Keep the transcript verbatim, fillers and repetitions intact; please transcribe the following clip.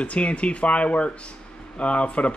The T N T fireworks uh, for the